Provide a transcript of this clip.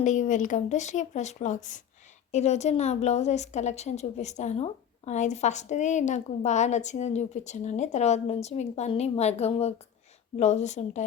అండి, welcome to Sri Prash vlogs. ఈరోజు నా బ్లౌజెస్ కలెక్షన్ చూపిస్తాను. ఇది ఫస్ట్ది నాకు బాగా నచ్చిందని చూపించానండి. తర్వాత నుంచి మీకు అన్ని మగ్గం వర్క్ బ్లౌజెస్ ఉంటాయి.